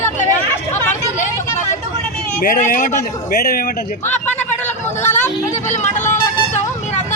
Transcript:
మా పరిస్థితి లేదు. మేడం ఏమంటుంది? మేడం ఏమంటుంది చెప్పు. మా పన్న పెట్టలకు ముందుగా పెద్దపల్లి మండలం వాళ్ళకి ఇస్తాము. మీరు అందరూ.